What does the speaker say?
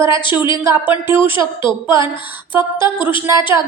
घरात शिवलिंग आपण ठेवू शकतो, पण फक्त कृष्णाच्या.